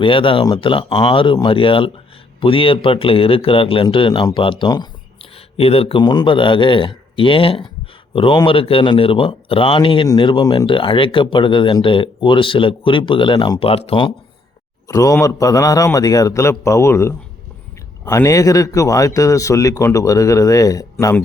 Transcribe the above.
வேதாகமத்தில் 6 மரியாள் புதிய ஏற்பாட்டில் இருக்கிறார்கள் என்று நாம் பார்த்தோம். இதற்கு முன்பதாக ஏன் ரோமருக்கான நிருபம் ராணியின் நிருபம் என்று அழைக்கப்படுகிறது என்ற ஒரு சில குறிப்புகளை நாம் பார்த்தோம். ரோமர் 16ஆம் அதிகாரத்தில் பவுல் அநேகருக்கு வாழ்த்துதல் சொல்லி கொண்டு வருகிறதே நாம்.